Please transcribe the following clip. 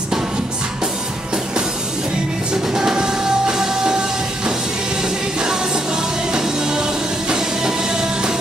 Maybe tonight, DJ got us falling in love again.